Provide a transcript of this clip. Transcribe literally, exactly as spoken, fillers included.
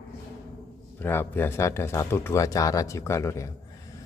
Biasa ada satu dua cara juga lur ya.